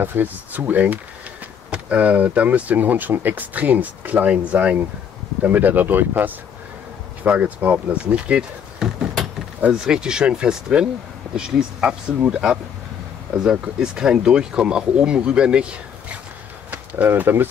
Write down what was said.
Dafür ist es zu eng. Da müsste ein Hund schon extremst klein sein, damit er da durchpasst. Ich wage jetzt behaupten, dass es nicht geht. Also es ist richtig schön fest drin. Es schließt absolut ab. Also da ist kein Durchkommen, auch oben rüber nicht. Da müsste